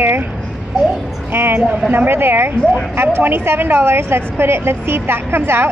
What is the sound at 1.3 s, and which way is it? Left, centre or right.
A woman's voice, right.